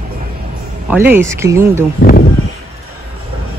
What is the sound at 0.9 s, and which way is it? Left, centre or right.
Speech, centre.